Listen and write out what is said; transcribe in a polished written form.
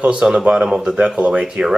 Also on the bottom of the decal of ATRX.